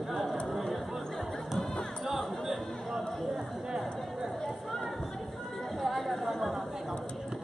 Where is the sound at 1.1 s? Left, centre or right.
Centre.